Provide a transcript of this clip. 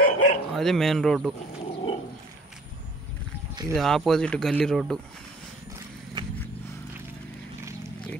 అది main road, ఇది opposite గల్లీ రోడ్డు.